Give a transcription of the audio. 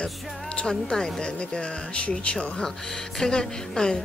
穿戴的那个需求哈，看看。